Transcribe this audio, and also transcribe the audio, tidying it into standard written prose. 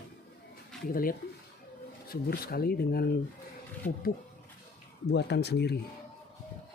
Kita lihat subur sekali dengan pupuk buatan sendiri.